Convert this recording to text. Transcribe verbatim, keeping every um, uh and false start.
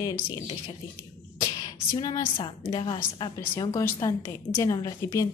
El siguiente ejercicio. Si una masa de gas a presión constante llena un recipiente